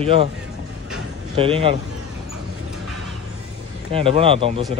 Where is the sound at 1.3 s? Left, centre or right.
Centre.